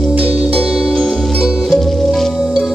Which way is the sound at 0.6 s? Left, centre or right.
Centre.